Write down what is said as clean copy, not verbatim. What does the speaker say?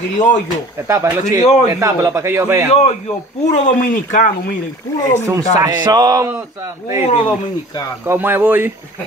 Criollo. Destápalo, chico. Destápalo para que ellos vean. Criollo, puro dominicano, miren, puro dominicano. Es un sazón. Puro dominicano. ¿Cómo es, Bulli?